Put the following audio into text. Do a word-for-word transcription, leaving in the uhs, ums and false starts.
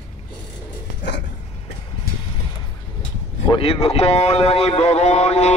وإذ قال إبراهيم.